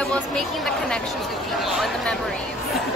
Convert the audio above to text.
Was making the connections with people and the memories.